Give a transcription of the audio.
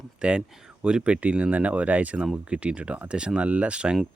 തേൻ ഒരു പെട്ടിയിൽ നിന്ന് തന്നെ ഒരാഴ്ച നമുക്ക് കിട്ടിയിട്ടുണ്ട് കേട്ടോ. അത്യാവശ്യം നല്ല സ്ട്രെങ്ത്.